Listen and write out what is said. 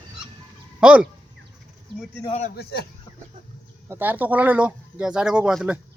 হ'ল। টায়াৰটো সলাই ল'লোঁ, এতিয়া যাই থাকোঁ গুৱাহাটীলৈ।